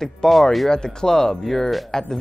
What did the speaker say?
The bar, you're at the club, you're at the